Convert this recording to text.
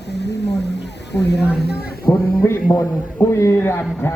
คุณวิมลกุยรัม คุณวิมลกุยรำครับ